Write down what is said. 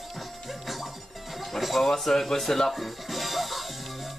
Meine Frau, warst du der größte Lappen.